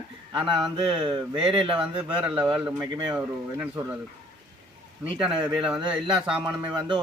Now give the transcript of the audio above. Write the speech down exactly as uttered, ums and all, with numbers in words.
ஆனால் வந்து வேலையில் வந்து வேறு லெவல். உண்மைக்குமே ஒரு என்னென்னு சொல்கிறது, நீட்டான வேலை வந்து எல்லா சாமானுமே வந்து.